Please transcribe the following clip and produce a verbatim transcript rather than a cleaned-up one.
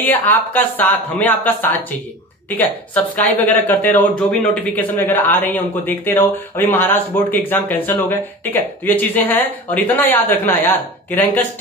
आपका साथ, हमें आपका साथ चाहिए, ठीक है। सब्सक्राइब वगैरह करते रहो, जो भी नोटिफिकेशन वगैरह आ रही है उनको देखते रहो। अभी महाराष्ट्र बोर्ड के एग्जाम कैंसिल हो गए, ठीक है। तो ये चीजें हैं और इतना याद रखना यार कि रैंकर्स।